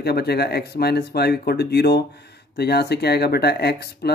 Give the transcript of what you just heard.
क्या बचेगा? X minus 5 equal to 0। तो यहाँ से क्या आएगा बेटा? X plus।